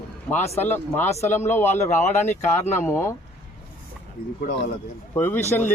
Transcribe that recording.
మా స్థలంలో వాళ్ళు రావడానికి కారణము ఇది కూడా వాళ్ళదే. ప్రొవిషన్.